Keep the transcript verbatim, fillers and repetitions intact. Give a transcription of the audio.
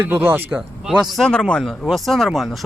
Будь ласка, у вас все нормально? У вас все нормально? Що